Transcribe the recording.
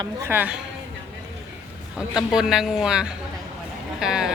ค่ะ ของตำบลนางัว ค่ะ